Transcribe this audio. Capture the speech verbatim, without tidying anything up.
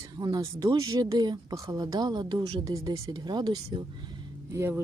У нас дощ іде, похолодало дуже, десь десять градусів. Я